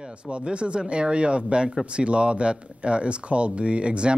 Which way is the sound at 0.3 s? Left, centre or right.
Right.